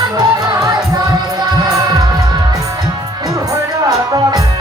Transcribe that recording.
দূর হয় না।